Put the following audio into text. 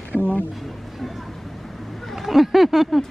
No.